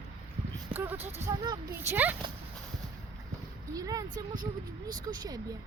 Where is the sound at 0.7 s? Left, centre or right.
Centre.